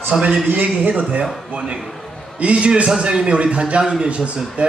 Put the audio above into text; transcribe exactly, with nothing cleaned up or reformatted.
선배님, 이 얘기 해도 돼요? 뭔 얘기? 이주일 선생님이 우리 단장님이셨을 때.